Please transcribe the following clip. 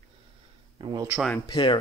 And we'll try and pair